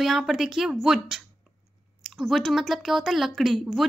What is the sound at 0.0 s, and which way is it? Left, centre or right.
A woman's voice, centre.